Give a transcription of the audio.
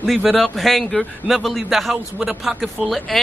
Leave it up hanger. Never leave the house with a pocket full of